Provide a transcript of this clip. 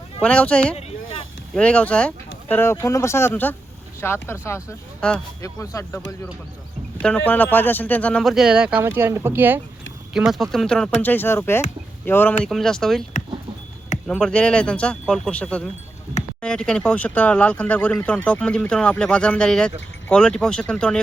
कोण्या गावचा आहे हे? येळेगावचा आहे. तर फोन नंबर सांगा तुमचा. 7666 590055. मित्रांनो, कोणाला पाहिजे असेल त्यांचा नंबर दिलेला आहे. कामाची गॅरंटी पक्की आहे. किंमत फक्त मित्रांनो 45,000 रुपये आहे. व्यवहारामध्ये कमी जास्त होईल. नंबर दिलेला आहे त्यांचा, कॉल करू शकता तुम्ही. या ठिकाणी पाहू शकता लाल कंधार गोरी मित्रांनो, टॉपमध्ये मित्रांनो आपल्या बाजारामध्ये आलेले आहेत. क्वालिटी पाहू शकता मित्रांनो.